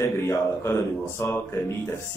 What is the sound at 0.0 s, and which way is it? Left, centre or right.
Speech, left.